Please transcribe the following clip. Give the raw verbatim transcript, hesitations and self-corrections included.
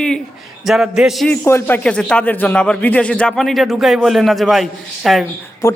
যারা দেশি কোয়েল পাখি আছে তাদের জন্য। আবার বিদেশি জাপানিটা ঢুকাই বলে না যে ভাই।